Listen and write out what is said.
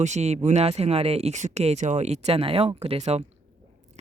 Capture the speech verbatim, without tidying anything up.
도시 문화 생활에 익숙해져 있잖아요. 그래서.